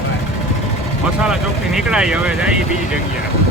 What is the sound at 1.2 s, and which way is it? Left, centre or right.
Speech, centre.